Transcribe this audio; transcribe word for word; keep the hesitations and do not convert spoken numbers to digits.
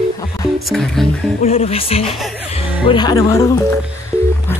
Apa? Sekarang udah ada W C, udah ada warung.